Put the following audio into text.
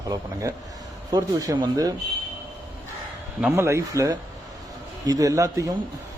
Follow பண்ணுங்கள். Fourth விஷயம் வந்து நம்ம லைஃப்பில் இது எல்லாத்தையும்